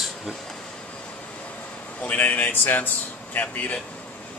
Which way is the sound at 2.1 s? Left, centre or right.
Left.